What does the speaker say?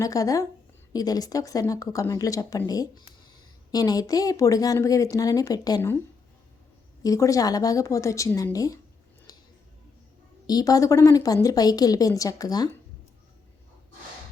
కదా, మీకు తెలిస్తే ఒకసారి నాకు కమెంట్లో చెప్పండి. నేనైతే పొడిగానపకాయ విత్తనాలనే పెట్టాను. ఇది కూడా చాలా బాగా పూత వచ్చిందండి. ఈ పాదు కూడా మనకి పందిరి పైకి వెళ్ళిపోయింది చక్కగా.